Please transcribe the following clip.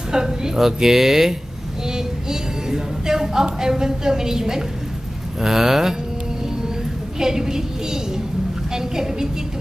Okay. In term of environmental management, and credibility and capability to